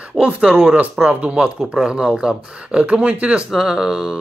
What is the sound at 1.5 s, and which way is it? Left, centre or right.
Speech, centre.